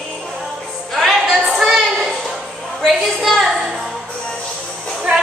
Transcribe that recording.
All right, that's time. Break is done.